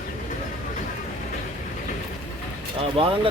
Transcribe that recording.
భాగంగా.